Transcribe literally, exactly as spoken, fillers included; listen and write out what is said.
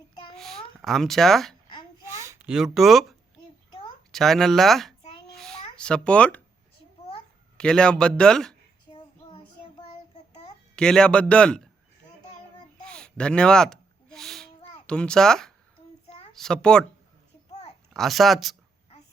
मित्रांनो, आमच्या आमच्या यूट्यूब यूट्यूब चॅनलला चॅनलला सपोर्ट सपोर्ट केल्याबद्दल केल्याबद्दल केल्याबद्दल धन्यवाद. धन्यवाद. तुमचा तुमचा सपोर्ट सपोर्ट असाच.